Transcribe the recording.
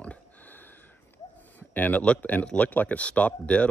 And it looked like it stopped dead.